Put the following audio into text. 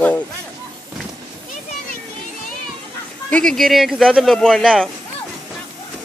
He can get in because the other little boy left.